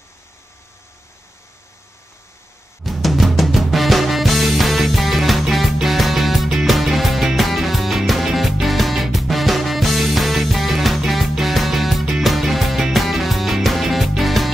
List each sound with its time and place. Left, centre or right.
2.8 s music: centre